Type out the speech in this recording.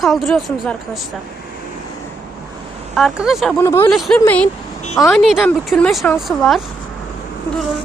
Kaldırıyorsunuz arkadaşlar. Arkadaşlar, bunu böyle sürmeyin. Aniden bükülme şansı var. Durun.